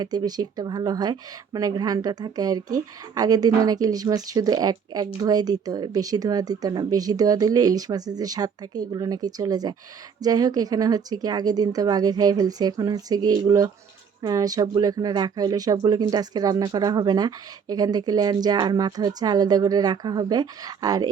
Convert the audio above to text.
খেতে বেশি একটা ভালো হয়, মানে ঘ্রাণটা থাকে আর কি। আগের দিনে নাকি ইলিশ মাছ শুধু এক এক ধোয়াই দিত, বেশি ধোয়া দিত না। বেশি ধোয়া দিলে ইলিশ মাছের যে স্বাদ থাকে এগুলো নাকি চলে যায়। যাই হোক, এখানে হচ্ছে কি আগের দিন তো আগে খাইয়ে ফেলছে, এখন হচ্ছে কি এগুলো সবগুলো এখানে রাখা হলো। সবগুলো কিন্তু আজকে রান্না করা হবে না, এখান থেকে ল্যাঞ্জা আর মাথা হচ্ছে আলাদা করে রাখা হবে। আর।